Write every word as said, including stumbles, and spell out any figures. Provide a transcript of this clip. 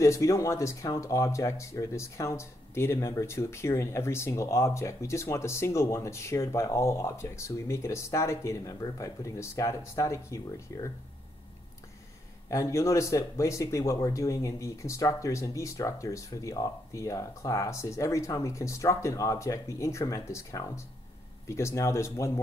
This, we don't want this count object or this count data member to appear in every single object. We just want the single one that's shared by all objects. So we make it a static data member by putting the static, static keyword here. And you'll notice that basically what we're doing in the constructors and destructors for the, uh, the uh, class is every time we construct an object, we increment this count, because now there's one more.